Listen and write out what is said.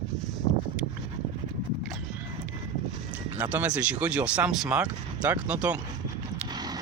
Natomiast jeśli chodzi o sam smak, tak, no to